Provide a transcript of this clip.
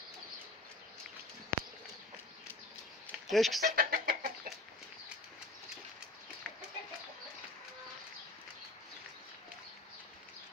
Geç kızım.